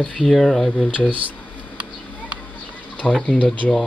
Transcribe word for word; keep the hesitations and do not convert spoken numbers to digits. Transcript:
Here I will just tighten the jaw.